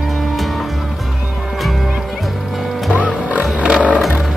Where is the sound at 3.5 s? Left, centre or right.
Right.